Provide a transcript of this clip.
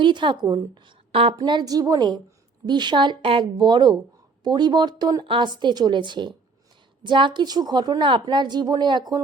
থাকুন, আপনার জীবনে বিশাল এক বড় পরিবর্তন আসতে চলেছে। যা কিছু ঘটনা আপনার জীবনে এখন।